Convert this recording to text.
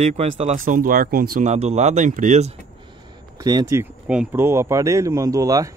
E com a instalação do ar-condicionado lá da empresa, o cliente comprou o aparelho, mandou lá.